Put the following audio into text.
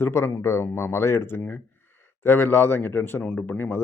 திருப்பரங்குன்ற மலையை எடுத்துங்க. தேவையில்லாத இங்கே டென்ஷன் உண்டு பண்ணி.